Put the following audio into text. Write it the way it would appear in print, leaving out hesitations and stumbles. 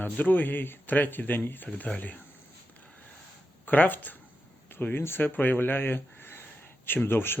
На другий, третій день і так далі. Крафт, то він це проявляє, чим довше.